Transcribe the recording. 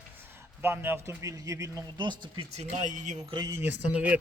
Даний автомобіль є в вільному доступі, ціна її в Україні становить.